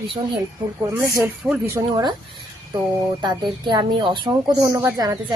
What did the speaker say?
ভীষণ হেল্পফুল, মানে হেল্পফুল ভীষণই ওরা। তো তাদেরকে আমি অসংখ্য ধন্যবাদ জানাতে চাই।